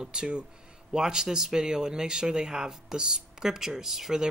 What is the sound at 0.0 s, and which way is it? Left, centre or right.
Speech, centre.